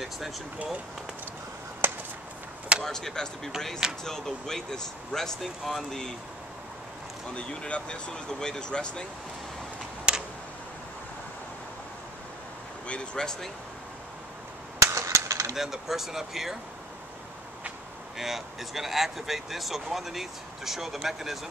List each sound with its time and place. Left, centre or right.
1.8 s a sound: right
2.8 s speech: centre
7.3 s speech: left
10.1 s a sound: centre
12.8 s speech: left
14.8 s cap gun: right
15.5 s speech: centre
18.1 s speech: centre